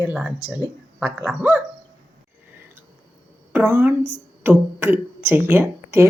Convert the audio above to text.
செய்யலாம்னு சொல்லி பார்க்கலாமா? ப்ரான்ஸ் தொக்கு செய்ய.